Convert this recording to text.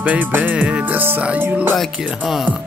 Baby, that's how you like it, huh?